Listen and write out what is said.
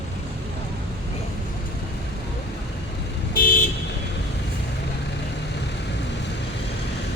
(no speech)